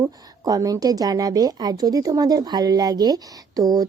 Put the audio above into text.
কমেন্টে জানাবে। আর যদি তোমাদের ভালো লাগে তো।